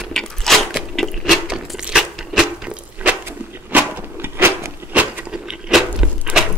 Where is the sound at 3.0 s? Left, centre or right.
Right.